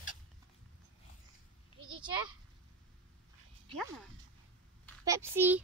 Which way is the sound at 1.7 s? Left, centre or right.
Centre.